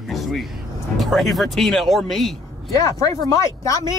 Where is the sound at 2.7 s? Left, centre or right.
Left.